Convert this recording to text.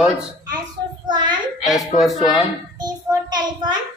S for swan. S for swan. T for telephone.